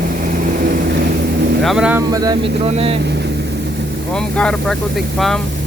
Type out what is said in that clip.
રામ રામ બધા મિત્રોને. ઓમકાર પ્રાકૃતિક ફાર્મ.